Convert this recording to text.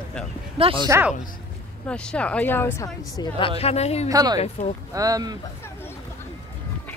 Yeah. Nice shout. Nice shout. Oh yeah, I was happy to see him back. Hannah, who would you go for?